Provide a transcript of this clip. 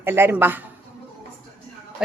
എല്ലാവരും വാ.